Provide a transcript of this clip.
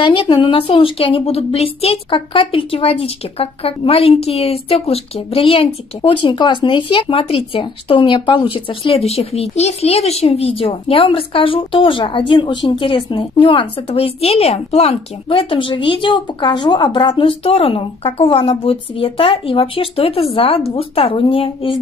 Заметно, но на солнышке они будут блестеть, как капельки водички, как маленькие стеклышки, бриллиантики. Очень классный эффект. Смотрите, что у меня получится в следующих видео. И в следующем видео я вам расскажу тоже один очень интересный нюанс этого изделия – планки. В этом же видео покажу обратную сторону, какого она будет цвета и вообще, что это за двустороннее изделие.